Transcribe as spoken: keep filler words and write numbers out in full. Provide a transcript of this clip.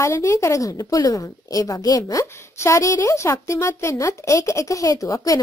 පාලනය කරගන්න පුළුවන්. ඒ වගේම ශරීරය ශක්තිමත් වෙන්නත් ඒක එක හේතුවක් වෙනවා.